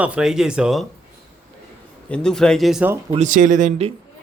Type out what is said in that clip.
Fry చేసావు? ఎందుకు fry చేసావు? పులుసు చేయలేదేంటి?